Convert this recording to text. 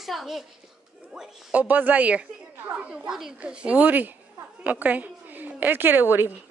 O Buzz Lightyear. Woody. Ok. Él quiere Woody.